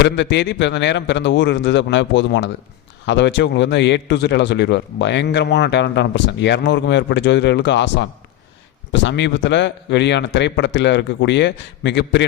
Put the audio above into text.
பிறந்த தேதி, பிறந்த நேரம், பிறந்த ஊர் இருந்தது அப்படின்னா போதுமானது. அதை வச்சு உங்களுக்கு வந்து A to Z எல்லாம் சொல்லிடுவார். பயங்கரமான டேலண்டான பர்சன். 200க்கும் மேற்பட்ட ஜோதிடர்களுக்கு ஆசான். இப்போ சமீபத்தில் வெளியான திரைப்படத்தில் இருக்கக்கூடிய மிகப்பெரிய